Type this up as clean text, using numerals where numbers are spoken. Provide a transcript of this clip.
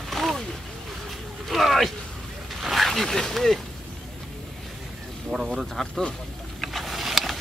বড় বড় ঝাড় তো।